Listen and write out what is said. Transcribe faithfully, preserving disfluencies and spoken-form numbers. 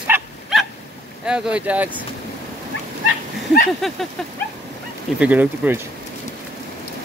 There go, dogs. You figured out the bridge.